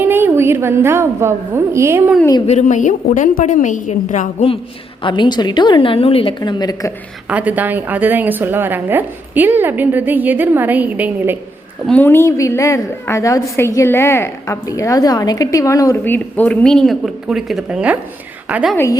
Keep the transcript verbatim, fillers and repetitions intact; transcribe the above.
ஏனை உயிர் வந்தா வவ்வும் ஏமுன் இவ்விருமையும் உடன்படு மெய் என்றாகும் அப்படின்னு சொல்லிட்டு ஒரு நன்னூல் இலக்கணம் இருக்குது. அதுதான் அதுதான் இங்கே சொல்ல வராங்க. இல் அப்படின்றது எதிர்மறை இடைநிலை. முனிவிலர், அதாவது செய்யலை அப்படி, அதாவது நெகட்டிவான ஒரு வீடு ஒரு மீனிங்கை குறிக்குது பாருங்க. அதாங்க.